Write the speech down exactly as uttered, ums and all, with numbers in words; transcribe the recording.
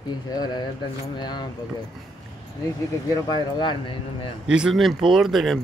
quince dólares, no me dan porque me dice que quiero para drogarme y no me dan. Y eso no importa, que